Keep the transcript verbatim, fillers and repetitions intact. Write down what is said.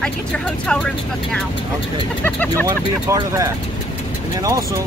I'd get your hotel rooms booked now. Okay, you want to be a part of that. And then also,